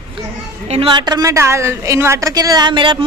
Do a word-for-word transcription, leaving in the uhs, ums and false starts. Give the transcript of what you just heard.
Inverter में डाल, inverter के लिए मेरा।